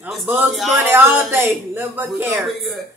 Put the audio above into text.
I'm Bugs Bunny all day. Nothing but carrots.